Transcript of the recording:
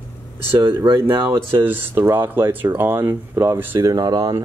So right now it says the rock lights are on, but obviously they're not on.